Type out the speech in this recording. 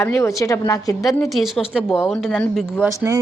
Family వచ్చేటప్పుడు నాకు ఇద్దరిని తీసుకొస్తే బాగుంటుందని బిగ్ బాస్ని.